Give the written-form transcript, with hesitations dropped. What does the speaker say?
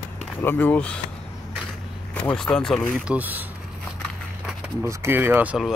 Hola amigos, ¿cómo están? Saluditos. Los quería saludar.